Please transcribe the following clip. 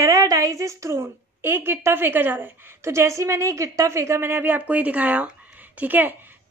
Dice is thrown, एक गिट्टा फेंका जा रहा है। तो जैसे ही मैंने एक गिट्टा फेंका, मैंने अभी आपको ये दिखाया, ठीक है।